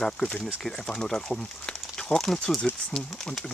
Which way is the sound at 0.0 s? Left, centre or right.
Centre.